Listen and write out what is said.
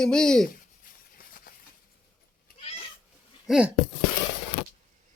Bıyık. Heh.